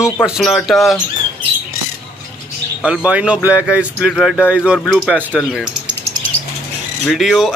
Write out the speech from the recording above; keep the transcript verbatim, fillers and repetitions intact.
Personata, albino black eye, split red eyes और blue pastel में। Video.